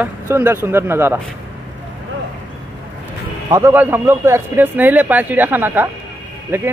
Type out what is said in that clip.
सुंदर सुंदर नज़ारा। हाँ तो गाइस हम लोग तो एक्सपीरियंस नहीं ले पाए चिड़ियाखाना का, लेकिन।